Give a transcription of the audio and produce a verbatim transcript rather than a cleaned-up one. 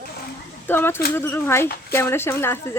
তো আমার ছোট ছোট দুটো ভাই ক্যামেরার সামনে আসতে।